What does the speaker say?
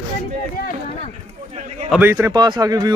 अबे इतने पास आके भी।